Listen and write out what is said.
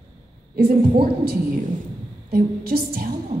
is important to you. They just tell them.